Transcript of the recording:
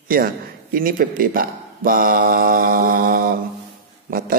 Ya, ini Pepe Pak. Wow. Mata.